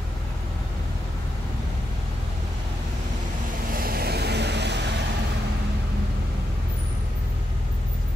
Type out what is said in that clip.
(no speech)